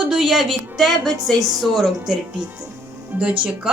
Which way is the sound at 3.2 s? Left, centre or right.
Centre.